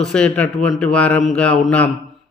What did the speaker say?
పోసేటటువంటి వారంగా ఉన్నాం.